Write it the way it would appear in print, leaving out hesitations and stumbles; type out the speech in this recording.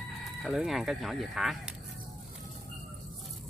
Cá lớn ăn, cá nhỏ về thả.